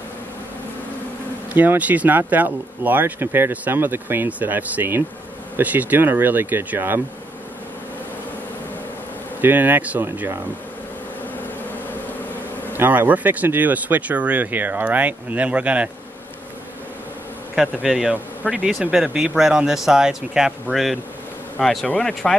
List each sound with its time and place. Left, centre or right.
1.5 s speech: right
9.4 s speech: right
12.7 s speech: right
17.6 s speech: centre